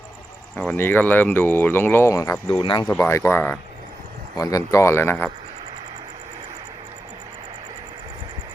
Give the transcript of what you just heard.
วันนี้ก็เริ่มดูโล่งๆนะครับ ดูนั่งสบายกว่า วันก่อนๆแล้วนะครับ